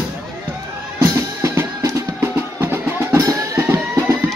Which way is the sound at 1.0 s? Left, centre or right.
Right.